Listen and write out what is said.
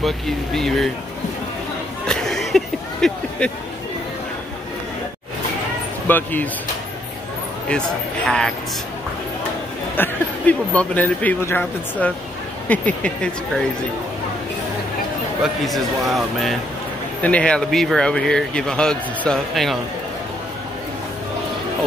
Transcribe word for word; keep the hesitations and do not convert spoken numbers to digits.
Buc-ee's Beaver. Buc-ee's is packed. People bumping into people, dropping stuff. It's crazy. Buc-ee's is wild, man. Then they have the beaver over here giving hugs and stuff. Hang on.